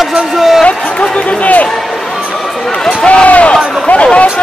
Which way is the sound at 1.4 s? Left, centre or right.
Left.